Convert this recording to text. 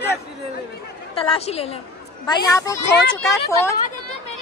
तलाशी ले लें भाई, यहाँ पे खो चुका है फोन।